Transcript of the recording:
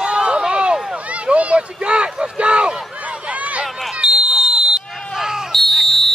Come on. Show them what you got. Let's go.